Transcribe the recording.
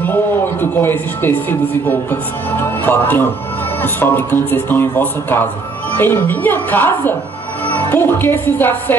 Muito com esses tecidos e roupas. Patrão, os fabricantes estão em vossa casa. Em minha casa? Por que esses acessos?